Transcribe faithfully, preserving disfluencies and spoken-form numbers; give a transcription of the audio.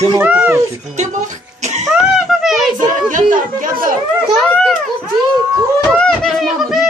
Ти мав копійки, ти Ти мав. Зараз я дам, я дам. Дайте копійку! Мамо, не.